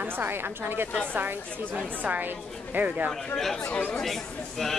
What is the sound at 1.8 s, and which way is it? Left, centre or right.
A woman's voice, right.